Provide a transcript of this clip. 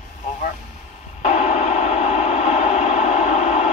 Over.